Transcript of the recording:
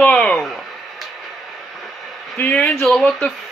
D'Angelo, what the